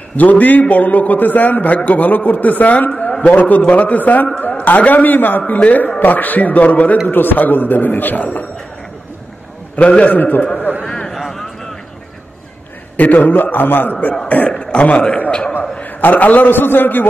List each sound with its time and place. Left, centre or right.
0.2 s a man's voice: left
3.1 s a man's voice: left
9.8 s a man's voice: left
10.8 s a sound: centre
12.9 s a man's voice: left
14.2 s a man's voice: left
15.8 s a man's voice: left